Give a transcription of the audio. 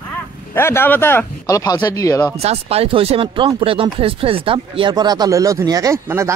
এ ডাব এটা অলপ ভাল চাই দিলি অলপ। জাষ্ট পাৰি থৈছে মাত্ৰ, পুৰা একদম ফ্ৰেছ ফ্ৰেছ ডাব। ইয়াৰ পৰা এটা লৈ লওঁ ধুনীয়াকে, মানে।